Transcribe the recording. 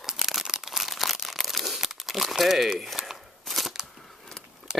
Okay.